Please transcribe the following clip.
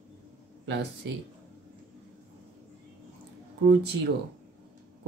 plus C. Crew 0।